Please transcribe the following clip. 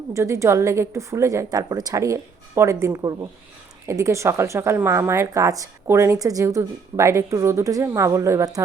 যদি জল লেগে একটু ফুলে যায় তারপরে ছাড়িয়ে পরের দিন করব। এদিকে সকাল সকাল মা মায়ের কাজ করে নিচ্ছে, যেহেতু বাইরে একটু রোদ উঠেছে। মা বললো এবার তাহলে।